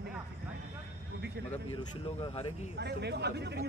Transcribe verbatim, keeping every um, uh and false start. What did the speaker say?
मतलब ये रुशिल लोग हारेगी।